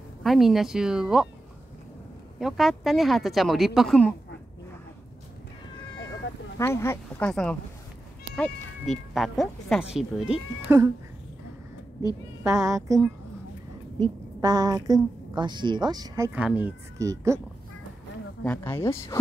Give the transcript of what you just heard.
はい、みんな集合。よかったね、ハートちゃんも、立派くんも。はいはい、お母さんが。はい、立派くん、久しぶり。立派くん、立派くん、ゴシゴシ。はい、噛みつきくん。仲良し。